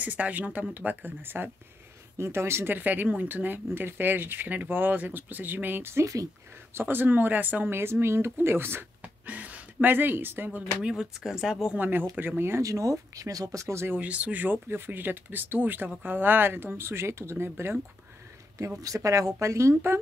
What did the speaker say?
Esse estágio não tá muito bacana, sabe? Então, isso interfere muito, né? Interfere, a gente fica nervosa com os procedimentos, enfim. Só fazendo uma oração mesmo e indo com Deus. Mas é isso, então eu vou dormir, vou descansar, vou arrumar minha roupa de amanhã de novo, que minhas roupas que eu usei hoje sujou, porque eu fui direto pro estúdio, tava com a Lara, então sujei tudo, né? Branco. Então eu vou separar a roupa limpa.